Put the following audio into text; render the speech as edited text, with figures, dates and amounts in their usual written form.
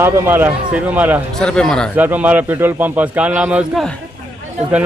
कहाँ पे मारा? सिर में मारा। सर पे मारा है। सर पे मारा। पेट्रोल पंप पर। क्या नाम है उसका? उसका।